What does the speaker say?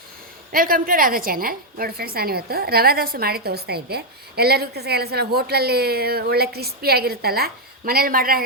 Welcome to Radha channel. ನೋಡಿ friends, ನಾನಿವತ್ತು ರವೆ ದೋಸೆ ಮಾಡಿ ತೋರಿಸ್ತಾ ಇದ್ದೆ. ಎಲ್ಲರಿಗೂ ಕೆಲವು ಸಲ ಹೋಟ್ಲಲ್ಲಿ ಒಳ್ಳೆ ಕ್ರಿಸ್ಪಿ ಆಗಿರುತ್ತಲ್ಲ, ಮನೇಲಿ ಮಾಡ್ರೆ.